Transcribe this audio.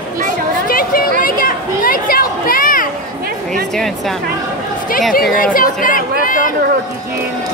Stretch your legs out back. He's doing something. Can't figure out what he's doing. Left underhook, Eugene.